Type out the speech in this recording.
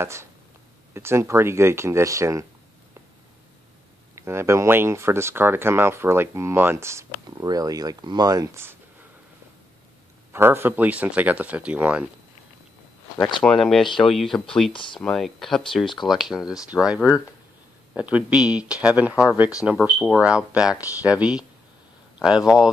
It's in pretty good condition. And I've been waiting for this car to come out for like months. Really, like months. Preferably since I got the 51. Next one I'm going to show you completes my Cup Series collection of this driver. That would be Kevin Harvick's number 4 Outback Chevy. I have all